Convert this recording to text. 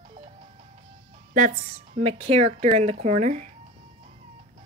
That's my character in the corner.